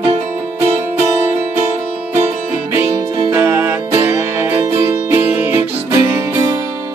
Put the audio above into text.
Remains a fact that could be explained.